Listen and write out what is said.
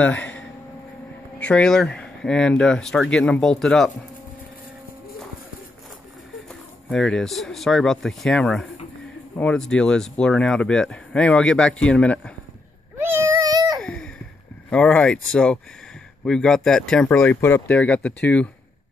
The trailer and start getting them bolted up. There it is. Sorry about the camera. I don't know what its deal is, blurring out a bit. Anyway, I'll get back to you in a minute. All right, so we've got that temporarily put up there. Got the two